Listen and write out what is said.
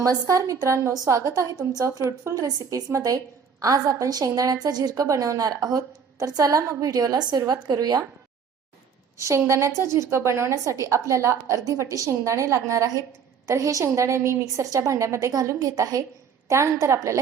नमस्कार मित्रांनो, स्वागत आहे तुमचं फ्रुटफुल रेसिपीजमध्ये. आज आपण शेंगदाण्याचा झिरकं बनवणार आहोत. तर चला मग व्हिडिओला सुरुवात करूया. शेंगदाण्याचा झिरकं बनवण्यासाठी आपल्याला अर्धी वाटी शेंगदाणे लागणार आहेत. तर हे शेंगदाणे मी मिक्सरच्या भांड्यामध्ये घालून घेत आहे. त्यानंतर आपल्याला